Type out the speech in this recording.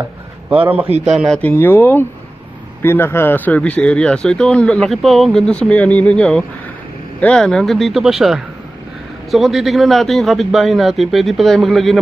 Para makita natin yung pinaka service area. So ito, ang laki pa oh, hanggang dun sa may anino niya oh. Ayan, hanggang dito pa siya. So kung titignan natin yung kapitbahay natin, pwede pa tayo maglagay ng